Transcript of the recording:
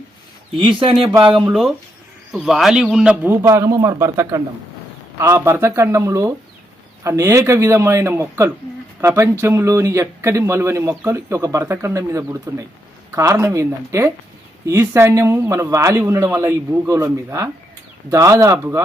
ఈశాన్య భాగంలో వాలి ఉన్న భూభాగము మన భరతఖండం. ఆ భరతఖండంలో అనేక విధమైన మొక్కలు, ప్రపంచంలోని ఎక్కడి మలువని మొక్కలు ఈ యొక్క భరతఖండం మీద పుడుతున్నాయి. కారణం ఏంటంటే ఈశాన్యము మన వాలి ఉండడం వల్ల ఈ భూగోళం మీద దాదాపుగా.